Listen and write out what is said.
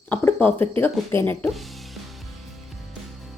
అప్పుడు పర్ఫెక్ట్గా కుక్ అయినట్టు.